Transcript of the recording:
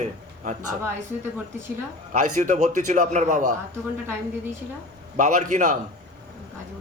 আচ্ছা। বাবা আইসিইউতে ভর্তি ছিল। আইসিইউতে ভর্তি ছিল আপনার বাবা। 72 ঘন্টা টাইম দিয়ে দিয়েছিল। বাবার কি নাম? কাজী।